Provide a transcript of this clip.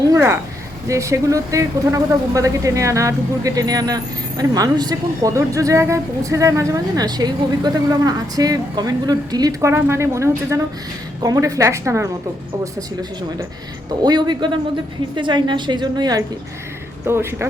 নোংরা যে সেগুলোতে কোথাও না কোথাও বুম্বাদাকে টেনে আনা, টুপুরকে টেনে আনা, মানে মানুষ যে কোন কদর্য জায়গায় পৌঁছে যায় মাঝে মাঝে না, সেই অভিজ্ঞতাগুলো আমার আছে। কমেন্টগুলো ডিলিট করা মানে মনে হচ্ছে যেন কমোডে ফ্ল্যাশ টানার মতো অবস্থা ছিল সে সময়টা। তো ওই অভিজ্ঞতার মধ্যে ফিরতে চাই না, সেই জন্যই আর কি। তো সেটা।